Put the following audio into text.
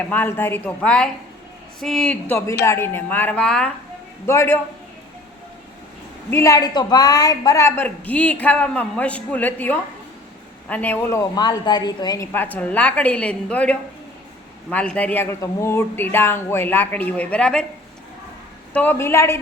માલધારી તો ભાઈ સીધો બિલાડીને મારવા દોડ્યો. બિલાડી તો ભાઈ બરાબર ઘી ખાવામાં મશગુલ હતી હો, અને ઓલો માલધારી તો એની પાછળ લાકડી લઈને દોડ્યો. માલધારી આગળ તો મોટી ડાંગ હોય, લાકડી હોય, બરાબર. તો બિલાડી.